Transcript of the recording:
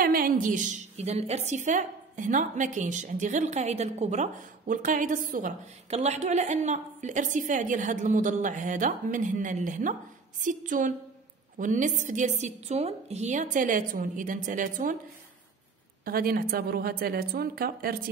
ما عنديش، إذا الارتفاع هنا ما كاينش، عندي غير القاعدة الكبرى والقاعدة الصغرى. كنلاحظوا على ان الارتفاع ديال هذا المضلع هذا من هنا لهنا 60، والنصف ديال 60 هي 30، إذا 30 غادي نعتبروها 30 كارتفاع.